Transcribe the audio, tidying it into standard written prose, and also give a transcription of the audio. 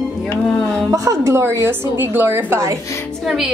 Yum. Baka glorious, hindi glorify. It's gonna be